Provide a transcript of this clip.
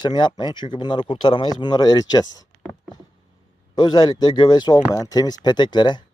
İşlemi yapmayın çünkü bunları kurtaramayız. Bunları eriteceğiz. Özellikle gövesi olmayan temiz peteklere.